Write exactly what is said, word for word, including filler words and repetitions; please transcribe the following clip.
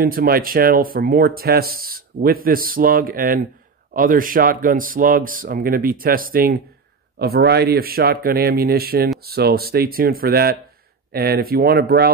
To my channel for more tests with this slug and other shotgun slugs. I'm gonna be testing a variety of shotgun ammunition, so stay tuned for that. And if you wanna browse